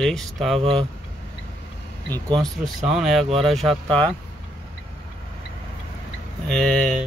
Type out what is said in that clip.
Estava em construção, né? Agora já tá.